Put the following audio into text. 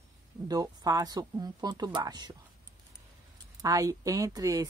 Faço um ponto baixo. Aí, entre